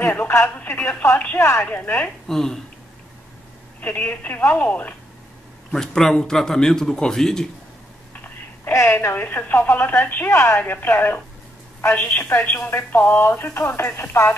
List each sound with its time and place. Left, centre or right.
0.0 s speech: left
0.8 s a woman's voice: left
2.2 s a man's voice: centre
3.8 s speech: left
5.7 s a man's voice: centre
8.1 s a sound: left
8.8 s a woman's voice: left